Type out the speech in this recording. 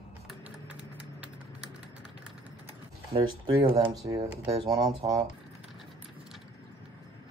There's three of them, so there's one on top.